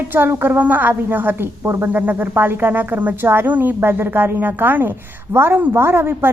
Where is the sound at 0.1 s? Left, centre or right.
Right.